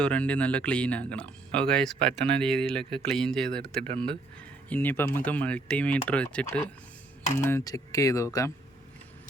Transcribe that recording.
ചുരണ്ടി നല്ല ക്ലീൻ ആക്കണം. അപ്പോൾ ഗൈസ്, പറ്റണ രീതിയിലൊക്കെ ക്ലീൻ ചെയ്തെടുത്തിട്ടുണ്ട്. ഇനിയിപ്പോൾ നമുക്ക് മൾട്ടിമീറ്റർ വെച്ചിട്ട് ഒന്ന് ചെക്ക് ചെയ്ത് നോക്കാം.